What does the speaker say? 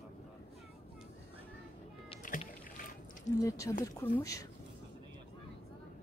Millet çadır kurmuş.